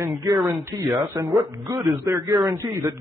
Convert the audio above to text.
Guarantee us, and what good is their guarantee that